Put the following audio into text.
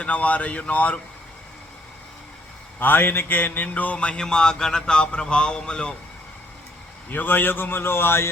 వారయ్యున్నారు. ఆయనకే నిండు మహిమ ఘనత ప్రభావములు యుగ యుగములు.